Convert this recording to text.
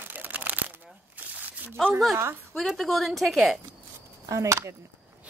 Oh, look, we got the golden ticket. Oh, no, you didn't.